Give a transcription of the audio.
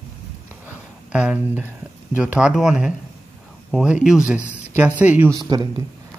And जो third one है वो है यूजेस, कैसे यूज़ करेंगे।